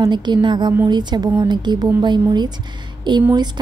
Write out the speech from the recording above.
অনেকে নাগা মরিচ এবং অনেকেই বোম্বাই মরিচ। এই মরিচটা।